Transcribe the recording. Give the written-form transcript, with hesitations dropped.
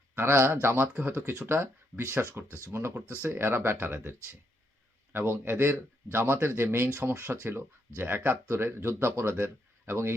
তারা জামাতকে হয়তো কিছুটা বিশ্বাস করতেছে, মনে করতেছে এরা বেটার এদের চেয়ে। এবং এদের জামাতের যে মেইন সমস্যা ছিল যে ৭১-এর যুদ্ধাপরাধের এবং এই